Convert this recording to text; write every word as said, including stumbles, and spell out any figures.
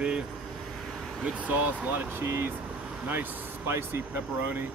Good sauce, a lot of cheese, nice spicy pepperoni.